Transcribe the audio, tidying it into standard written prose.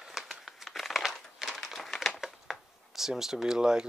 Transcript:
Seems to be like